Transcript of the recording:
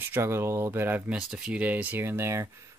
Struggled a little bit. I've missed a few days here and there.